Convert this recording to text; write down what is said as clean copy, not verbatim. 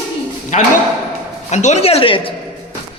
आणि मग आणि दोन गॅलरी आहेत.